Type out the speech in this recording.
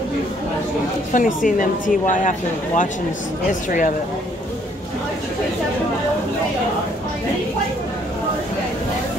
It's funny seeing MTY after watching the history of it.